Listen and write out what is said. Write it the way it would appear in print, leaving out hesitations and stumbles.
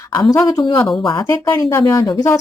암석의 종류가 너무 많아서 헷갈린다면 여기서.